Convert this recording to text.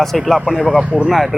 या साईडला आपण हे बघा पूर्ण ॲड्रेस.